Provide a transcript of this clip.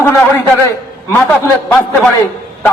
নাগরিক যাতে মাথা তুলে বাঁচতে পারে।